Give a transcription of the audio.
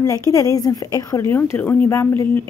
كده لازم في آخر اليوم تلاقوني بعمل.